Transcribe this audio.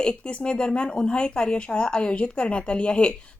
31 मे दरम्यान उन्हाळी कार्यशाळा आयोजित करण्यात आली आहे.